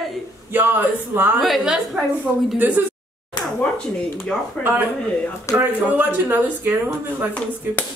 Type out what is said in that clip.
Y'all, it's lying. Wait, let's pray before we do this. Is not watching it. Y'all pray. All right. Go ahead. All right, can we watch another scary one then? Like, can we skip it?